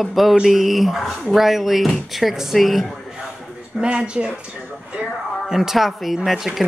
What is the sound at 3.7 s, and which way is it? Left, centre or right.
Speech, right.